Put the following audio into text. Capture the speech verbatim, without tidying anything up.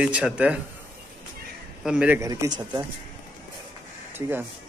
छत है, मतलब मेरे घर की छत है, ठीक है।